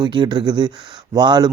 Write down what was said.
தூக்கிக்கிட்டு இருக்குது. வால்.